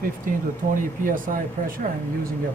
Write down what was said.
15 to 20 psi pressure. I'm using a